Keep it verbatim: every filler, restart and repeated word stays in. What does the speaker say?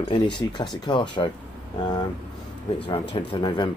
N E C Classic Car Show. Um, I think it's around tenth of November.